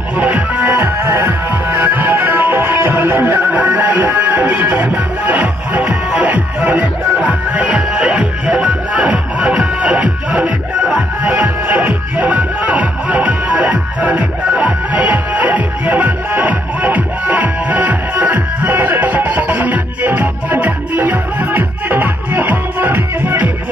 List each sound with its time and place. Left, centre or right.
0.2 s music: centre
0.7 s music: right